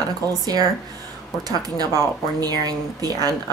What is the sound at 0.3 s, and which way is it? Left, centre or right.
Speech, right.